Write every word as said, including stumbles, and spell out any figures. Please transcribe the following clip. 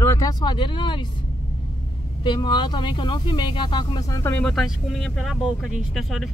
Até a suadeira, né, Larissa? Tem uma hora também que eu não filmei, que ela tava começando também a botar espuminha pela boca, gente. Tá só.